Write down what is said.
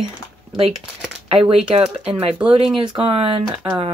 Like, I wake up and my bloating is gone.